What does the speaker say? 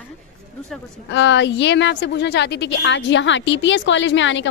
दूसरा क्वेश्चन ये मैं आपसे पूछना चाहती थी कि आज यहाँ TPS college में आने का।